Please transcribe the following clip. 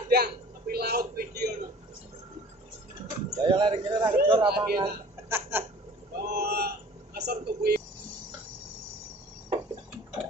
Padang, tepi laut iki ono. Lah ya lek kene ra kerja ra mangan. Oh, asor tuku.